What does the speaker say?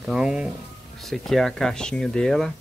Então, isso aqui é a caixinha dela.